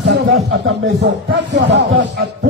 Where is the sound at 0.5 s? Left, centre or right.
Right.